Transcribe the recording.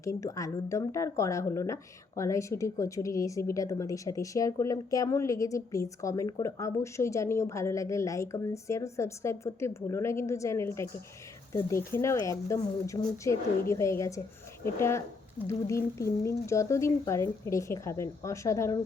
কিন্তু আলুর দমটা আর করা হলো না। কড়াইশুঁটির কচুরি রেসিপিটা তোমাদের সাথে শেয়ার করলাম। কেমন লেগেছে প্লিজ কমেন্ট করে অবশ্যই জানিও। ভালো লাগলে like, comment, share ও সাবস্ক্রাইব করতে ভুলো না কিন্তু চ্যানেলটাকে। তো দেখে নাও একদম মুচমুচে তৈরি হয়ে গেছে। এটা দুদিন 3 দিন যতদিন পারেন রেখে খাবেন, অসাধারণ।